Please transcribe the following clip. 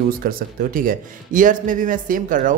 Use कर सकते हो, ठीक है। ईयर्स में भी मैं सेम कर रहा हूँ।